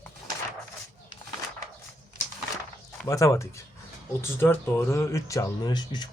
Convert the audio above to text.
Matematik. 34 doğru, 3 yanlış, 3.